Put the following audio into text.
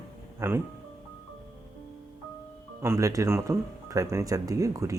আমি অমলেটের মতন ফ্রাই প্যানের চারদিকে ঘুরিয়ে।